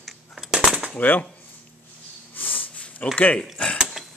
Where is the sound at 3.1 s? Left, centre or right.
Left.